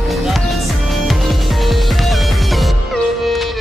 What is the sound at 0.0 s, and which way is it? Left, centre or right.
Music, centre.